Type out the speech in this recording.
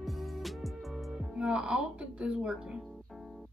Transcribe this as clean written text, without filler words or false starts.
Y'all, I don't think this is working.